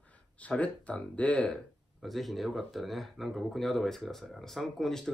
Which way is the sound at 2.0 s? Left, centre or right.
Centre.